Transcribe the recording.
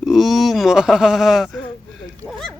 উ মা।